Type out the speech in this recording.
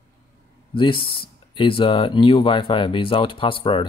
This is a new Wi-Fi without password.